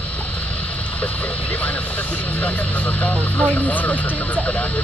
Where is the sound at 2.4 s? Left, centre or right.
Left.